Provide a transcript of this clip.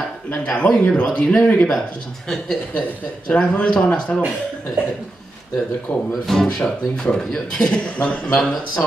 Men den var ju inget bra, din är ju mycket bättre. Så den får vi ta nästa gång. Det kommer, fortsättning följer. Men.